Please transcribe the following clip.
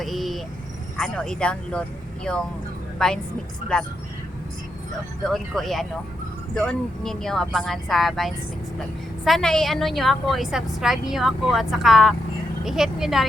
I-download yung Vines Mix Vlog. Doon ko doon ninyo abangan sa Vines Mix Vlog. Sana i-ano nyo ako, i-subscribe niyo ako at saka i-hit nyo na.